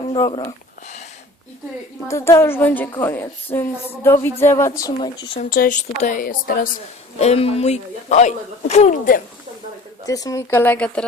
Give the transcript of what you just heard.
Dobra. To już będzie koniec, więc do widzenia, trzymajcie się, cześć. Tutaj jest teraz mój. Oj, kurde! To jest mój kolega teraz.